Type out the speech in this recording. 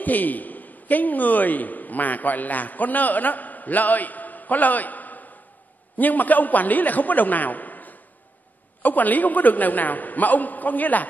Thì cái người mà gọi là có nợ đó, có lợi, nhưng mà cái ông quản lý lại không có đồng nào. Ông quản lý không có được đồng nào, mà ông có nghĩa là.